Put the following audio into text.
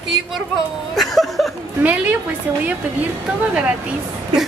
Aquí, por favor. Meli, pues te voy a pedir todo gratis.